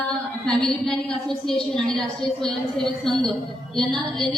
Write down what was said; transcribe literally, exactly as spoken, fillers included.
Family planning association आणि राष्ट्रीय स्वयंसेवक संघ यांना यांनी.